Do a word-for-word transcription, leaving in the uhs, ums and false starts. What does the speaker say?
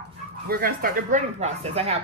We're gonna start the breading process. I have